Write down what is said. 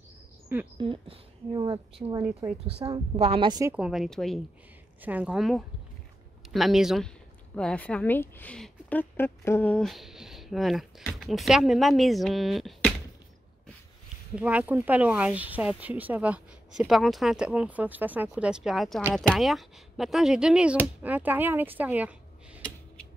Et on va nettoyer tout ça. On va ramasser quoi, on va nettoyer. C'est un grand mot. Ma maison. On va la fermer. Voilà. On ferme ma maison. Je vous raconte pas l'orage. Ça pue, ça va. C'est pas rentré à l'intérieur. Bon, faut que je fasse un coup d'aspirateur à l'intérieur. Maintenant, j'ai deux maisons, à l'intérieur et à l'extérieur.